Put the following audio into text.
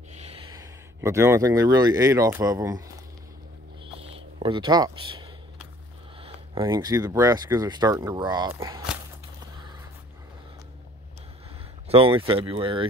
But the only thing they really ate off of them were the tops. You can see the brassicas are starting to rot. It's only February.